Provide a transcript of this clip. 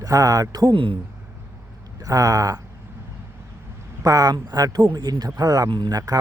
ทุ่ง ปาล์มทุ่งอินทผลัมนะครับ